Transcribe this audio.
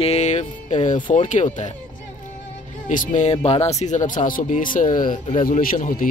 ये 4K होता है, इसमें 1280 ज़रब 720 रेजोल्यूशन होती।